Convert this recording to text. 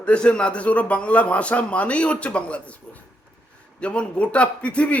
দেশে না দেশে ওরা বাংলা ভাষা মানেই হচ্ছে বাংলাদেশ বোঝে। যেমন গোটা পৃথিবী।